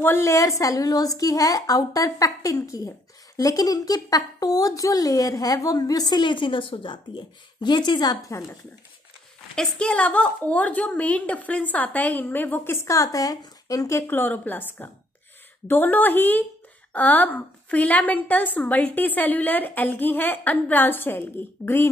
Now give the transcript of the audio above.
Wall layer cellulose की है, outer pectin की है, लेकिन इनकी पेक्टोज जो लेयर है वो म्यूसिलेजिनस हो जाती है। ये चीज आप ध्यान रखना। इसके अलावा और जो मेन डिफरेंस आता है इनमें वो किसका आता है, इनके क्लोरोप्लास्ट का। दोनों ही filamentous multi cellular algae है, unbranched algae, green.